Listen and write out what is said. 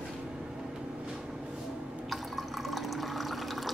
(no speech)